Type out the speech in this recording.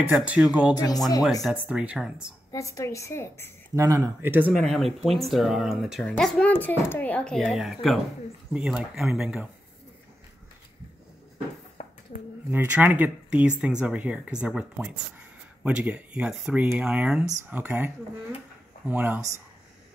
Picked up 2 golds and 1 wood. That's 3 turns. That's 3, 6. No, no, no. It doesn't matter how many points there are on the turns. That's 1, 2, 3. Okay. Yeah. Go. You like, I mean, Ben, go. Now you're trying to get these things over here because they're worth points. What'd you get? You got 3 irons. Okay. Mm-hmm. And what else?